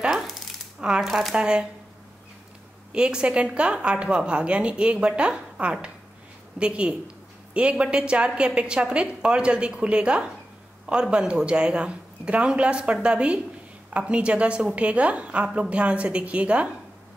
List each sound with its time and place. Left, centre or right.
0.0 s a sound: centre
1.0 s speech: centre
1.3 s a woman's voice: centre
2.9 s a woman's voice: centre